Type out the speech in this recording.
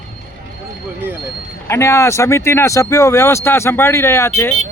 અને આ સમિતિના સભ્યો વ્યવસ્થા સંભાળી રહ્યા છે.